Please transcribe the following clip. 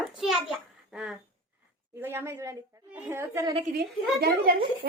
ఇగో ఈ అమ్మాయి చూడండి ఒకసారి వెనక్కి ఇది. జరుగు జరుగు.